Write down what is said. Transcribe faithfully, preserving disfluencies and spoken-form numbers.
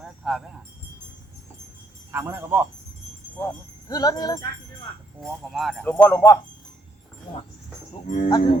ขาไหม ถามเมื่อนั้นก็บอก คือรถนี่เลย ปัวประมาณอ่ะ ลงบ่ลงบ่ อ่ะ